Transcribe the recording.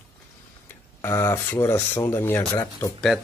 A floração da minha Graptopetalum.